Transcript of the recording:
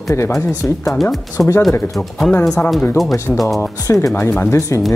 커피를 마실 수 있다면 소비자들에게도 좋고 판매하는 사람들도 훨씬 더 수익을 많이 만들 수 있는.